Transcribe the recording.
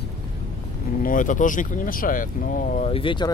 Но это тоже никто не мешает. Но ветер.